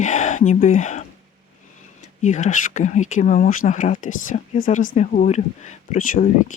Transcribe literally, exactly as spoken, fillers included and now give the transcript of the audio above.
Ніби іграшки, якими можна гратися. Я зараз не говорю про чоловіків.